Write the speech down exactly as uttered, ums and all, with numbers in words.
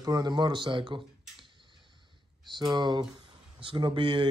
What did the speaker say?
Put on the motorcycle. So it's gonna be a